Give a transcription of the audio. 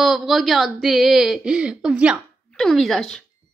Regardez. Viens, ton visage.